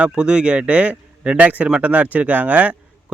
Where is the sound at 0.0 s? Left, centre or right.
Centre.